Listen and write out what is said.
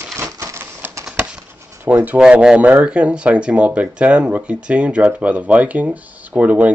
2012 All-American, second team All-Big Ten, rookie team, drafted by the Vikings. Scored the winning